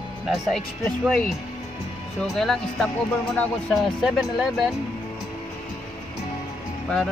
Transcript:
Nasa expressway. So kailangan stop over muna ako sa 7-Eleven para